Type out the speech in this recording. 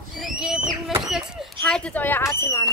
Gewinnen möchtet, haltet euer Atem an.